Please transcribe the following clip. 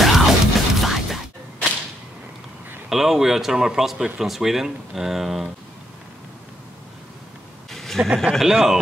Hello, we are Thermal Prospect from Sweden. Hello!